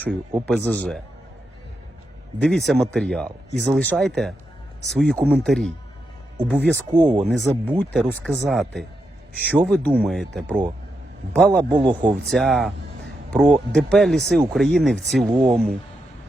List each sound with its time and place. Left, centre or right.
0.3 s speech: centre
2.4 s speech: centre
6.9 s speech: centre
7.3 s speech: centre
11.7 s speech: centre
12.3 s speech: centre